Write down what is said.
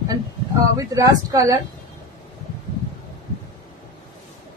And with rust color.